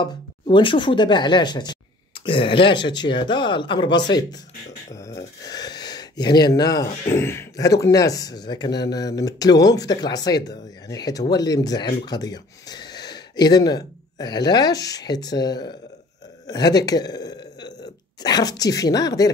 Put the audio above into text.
ونشوفوا دابا علاش هادشي هذا. الأمر بسيط، يعني ان هذوك الناس كنا نمثلوهم في ذاك العصيد، يعني حيت هو اللي متزعم القضية. إذا علاش؟ حيت هذاك حرف التيفيناغ داير.